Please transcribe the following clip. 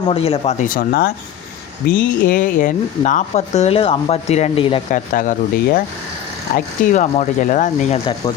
Motor பார்த்தீங்க சொன்னால் VAN 4752 இலக்கத்தகருடைய ஆக்டிவா motor தான் நீங்கள் தற்போது.